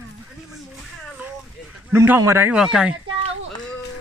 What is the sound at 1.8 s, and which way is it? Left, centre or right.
Speech, centre.